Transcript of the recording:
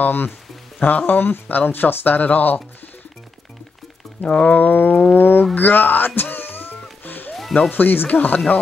I don't trust that at all. Oh, God! No, please, God, no!